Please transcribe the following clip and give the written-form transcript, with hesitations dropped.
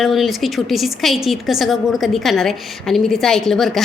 बनवलीस की छोटीशीच खायची, इतकं सगळं गोड कधी खाणार आहे. आणि मी तिचं ऐकलं बरं का.